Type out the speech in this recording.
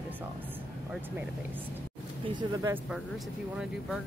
Sauce or tomato paste. These are the best burgers if you want to do burgers.